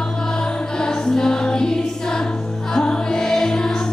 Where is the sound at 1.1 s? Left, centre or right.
Centre.